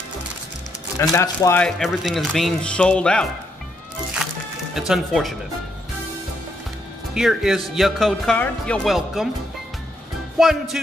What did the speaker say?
And that's why everything is being sold out. It's unfortunate. Here is your code card. You're welcome. 1, 2,